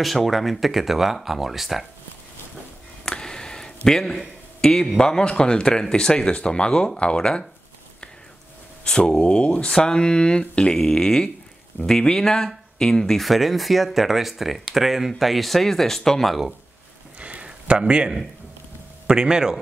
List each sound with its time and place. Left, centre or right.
0.0 s speech: centre
3.1 s a sound: centre
4.6 s speech: centre
8.8 s speech: centre
17.2 s a sound: right
19.0 s speech: centre